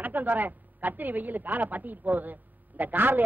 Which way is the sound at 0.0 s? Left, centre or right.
Right.